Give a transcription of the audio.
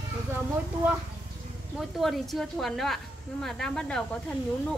Một giờ môi tua. Môi tua thì chưa thuần đâu ạ, nhưng mà đang bắt đầu có thân nhú nụ.